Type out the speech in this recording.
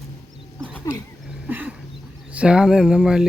જાને નમાલી.